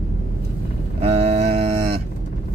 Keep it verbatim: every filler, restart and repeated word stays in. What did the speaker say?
Ah...